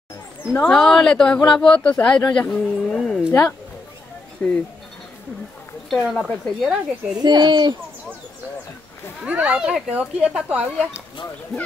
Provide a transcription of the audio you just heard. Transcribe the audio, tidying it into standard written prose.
No, le tomé una foto. Ay, no, ya. Ya. Sí. Pero la persiguiera que quería. Sí. Mira, la otra se quedó quieta todavía.